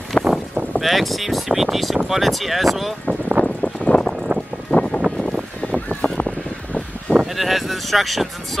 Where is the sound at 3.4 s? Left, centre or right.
Left.